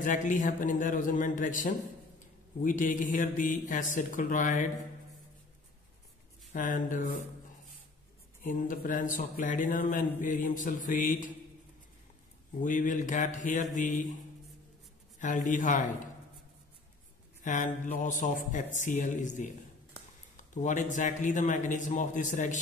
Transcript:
Exactly happen in the Rosenmund reaction? We take here the acid chloride and in the presence of platinum and barium sulfate we will get here the aldehyde and loss of HCl is there. So what exactly the mechanism of this reaction?